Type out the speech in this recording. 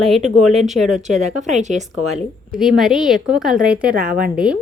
Light golden shade వచ్చేదాకా fry చేసుకోవాలి. ఇవి మరీ ఎక్కువ కలర్ అయితే రావండి.